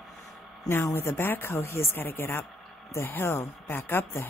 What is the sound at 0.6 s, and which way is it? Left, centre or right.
Speech, left.